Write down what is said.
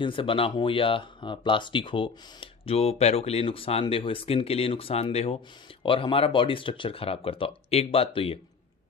से बना हो या प्लास्टिक हो जो पैरों के लिए नुकसानदेह हो, स्किन के लिए नुकसानदेह हो और हमारा बॉडी स्ट्रक्चर ख़राब करता हो। एक बात तो ये।